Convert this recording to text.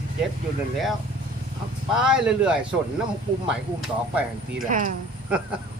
เจ็บอยู่นั่นแล้ว เอาไปเรื่อยๆสนน้ำอุ้มใหม่อุ้มตอกไปหันทีละ ค่ะ